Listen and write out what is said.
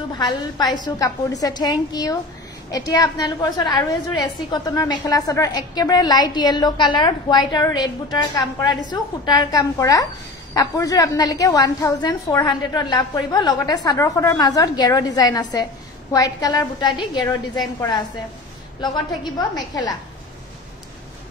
ভাল পাইছো কাপোৰ দিছে, thank you. এতিয়া আপোনালোকৰ ওচৰত আৰু এযোৰ এচি কটনৰ মেখেলা চাদৰ, একেবাৰে লাইট য়েল্ল' কালাৰত হোৱাইট আৰু ৰেড বুটাৰ কাম কৰা দিছো, সূতাৰ কাম কৰা। কাপোৰযোৰ আপোনালোকে 1400ত লাভ কৰিব। লগতে চাদৰখনৰ মাজত গেৰ ডিজাইন আছে, হোৱাইট কালাৰ বুটা দি গেৰ ডিজাইন কৰা আছে। লগত থাকিব মেখেলা।